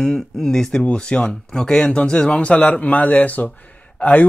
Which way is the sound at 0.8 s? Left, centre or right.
Left.